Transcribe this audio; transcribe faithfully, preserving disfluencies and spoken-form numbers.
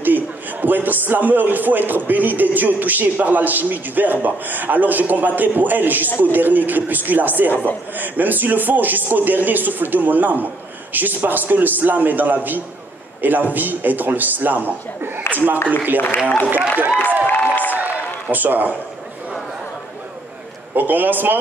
Pour être slameur, il faut être béni des dieux, touché par l'alchimie du verbe. Alors je combattrai pour elle jusqu'au dernier crépuscule acerbe. Même s'il le faut, jusqu'au dernier souffle de mon âme. Juste parce que le slam est dans la vie et la vie est dans le slam. Timac le clairvoyant, le docteur d'espoir. Merci. Bonsoir. Au commencement,